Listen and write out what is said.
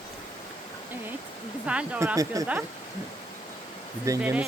Evet, güzel coğrafyada Bir dengemiz.